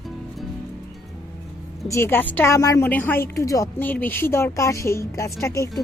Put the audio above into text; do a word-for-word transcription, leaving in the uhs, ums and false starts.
যে গাছটা আমার মনে হয় একটু যত্নের বেশি দরকার, সেই গাছটাকে একটু।